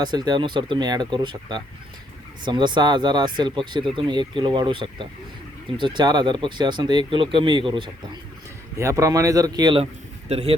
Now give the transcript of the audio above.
असेल त्यानुसार तुम्ही ॲड करू शकता. समजा 6000 असेल पक्षी तर तुम्ही 1 किलो वाढवू शकता. तुमचं 4000 पक्षी असेल तर 1 किलो कमीही करू शकता. ह्याप्रमाणे जर केलं तर हे.